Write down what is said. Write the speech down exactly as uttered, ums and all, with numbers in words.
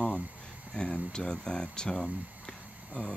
On, and uh, that um, uh,